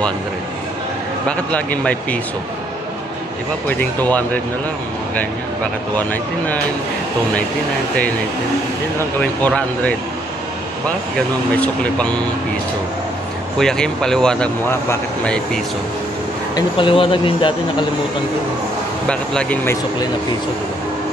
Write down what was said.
200? Bakit laging may piso? Di ba pwedeng 200 na lang, mga ganyan. Bakit 199, 299, 399? Hindi na lang gawin 400. Bakit ganun? May sukli pang piso. Kuya Kim, paliwanag mo ha, bakit may piso? Ay, napaliwanag din dati, nakalimutan ko. Bakit laging may sukli na piso, di ba?